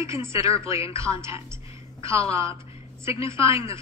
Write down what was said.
Considerably in content. Kolob, signifying the